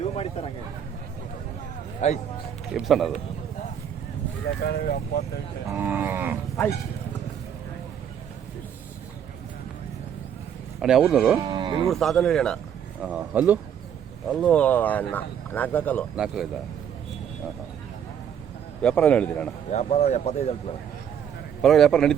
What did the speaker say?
ಆಯ್ತು. ಎಬ್ಸಣ್ಣ ಅದು. ಅಣ್ಣ, ಯಾವ್ದವರು? ನಿಲ್ಗೂರು ಸಾಧನ ಹೇಳಿ ಅಣ್ಣ. ಹಾಂ, ಹಲ್ಲು? ಅಲ್ಲೂ ನಾಲ್ಕು ನಾಲ್ಕಲ್ಲು. ನಾಲ್ಕು ಐದಾ? ಹಾಂ ಹಾಂ. ವ್ಯಾಪಾರ ಏನು ಹೇಳಿದ್ದೀರ ಅಣ್ಣ? ವ್ಯಾಪಾರ 75 ಹೇಳ್ತೀನಿ. ಪರವಾಗಿಲ್ಲ, ವ್ಯಾಪಾರ ನಡೀತಾ.